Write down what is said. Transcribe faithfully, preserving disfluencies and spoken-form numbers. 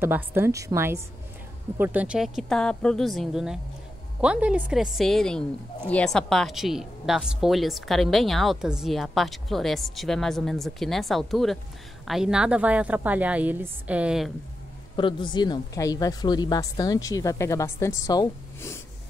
Bastante, mas o importante é que tá produzindo, né? Quando eles crescerem e essa parte das folhas ficarem bem altas e a parte que floresce estiver mais ou menos aqui nessa altura, aí nada vai atrapalhar eles é, produzir não, porque aí vai florir bastante, vai pegar bastante sol.